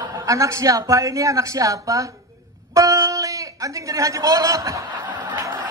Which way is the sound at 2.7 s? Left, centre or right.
Right.